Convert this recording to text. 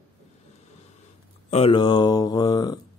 Alors,